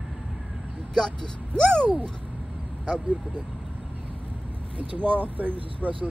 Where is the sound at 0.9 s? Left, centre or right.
Centre.